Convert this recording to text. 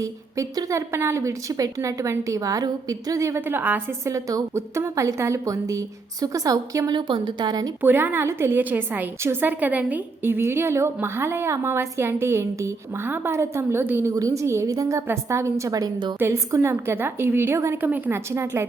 పితృతర్పణాలు విడిచిపెట్టినటువంటి వారు పితృదేవతల ఆశీస్సులతో ఉత్తమ ఫలితాలు పొంది సుఖ సౌఖ్యములు పొందుతారని పురాణాలు తెలియచేశాయి. చూశారు కదండి, ఈ వీడియోలో మహాలయ అమావాస్య అంటే ఏంటి, మహాభారతంలో దీని గురించి ఏ విధంగా ప్రస్తావించబడిందో తెలుసుకున్నాం కదా. ఈ వీడియో గనుక మీకు నచ్చినట్లయితే